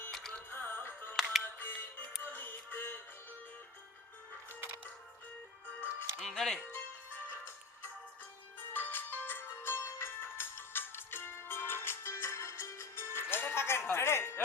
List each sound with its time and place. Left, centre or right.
0.1 s music: centre
0.5 s music: left
1.1 s music: centre
1.5 s music: left
5.6 s music: left
6.1 s speech: centre
6.6 s speech: left
8.7 s music: left